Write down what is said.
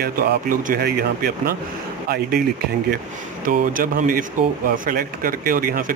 तो आप लोग जो है यहाँ पे अपना आईडी लिखेंगे। तो जब हम इसको सेलेक्ट करके और यहाँ से।